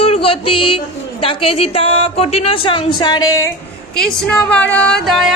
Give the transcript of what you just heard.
দুর্গতি, তাকে জিতা কঠিন সংসারে। কৃষ্ণ বড় দয়া।